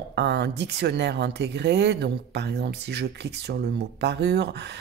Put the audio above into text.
Un dictionnaire intégré, donc par exemple si je clique sur le mot parure,